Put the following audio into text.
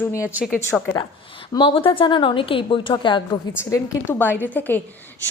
Junior চিকিৎসকেরা। মমতা জানান, অনেকেই বৈঠকে আগ্রহী ছিলেন, কিন্তু বাইরে থেকে।